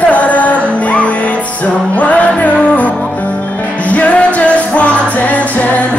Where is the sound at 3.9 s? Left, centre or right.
Left.